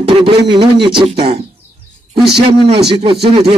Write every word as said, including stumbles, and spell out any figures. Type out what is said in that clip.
Problemi in ogni città. Qui siamo in una situazione di